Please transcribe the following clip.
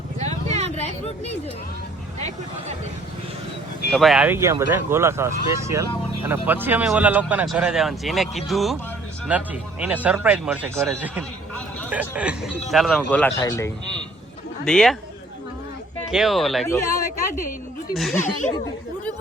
Dry fruit નહીં જોઈએ. તો ભાઈ, આવી ગયા બધા ગોલા ખાવા સ્પેશિયલ અને પછી અમે ઓલા લોકોના ઘરે જવાનું છે. એને કીધું નથી, એને સરપ્રાઈઝ મળશે ઘરે જઈને. ચાલો, તમે ગોલા ખાઈ લઈએ. દિયા, કેવો લાગ્યો? હવે કાઢે.